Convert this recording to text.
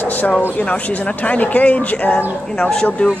So, you know, she's in a tiny cage and, you know, she'll do